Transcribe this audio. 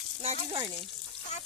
না, কিছু হয়নি।